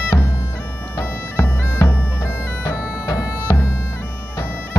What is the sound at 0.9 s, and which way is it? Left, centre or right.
Bagpipes, left.